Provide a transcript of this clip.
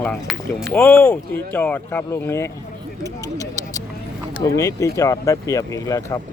หลังไปจุ่มโอ้ตีจอดครับลูกนี้ ลูกนี้ตีจอดได้เปรียบอีกแล้วครับ